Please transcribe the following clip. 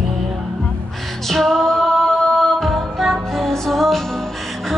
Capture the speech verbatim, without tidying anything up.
저 바깥에서는.